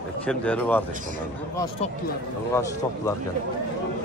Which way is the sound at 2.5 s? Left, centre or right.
Centre.